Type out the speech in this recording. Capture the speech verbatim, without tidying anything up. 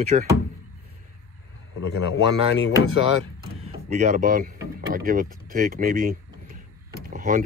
We're looking at one ninety one side. We got about, I give it take maybe a hundred.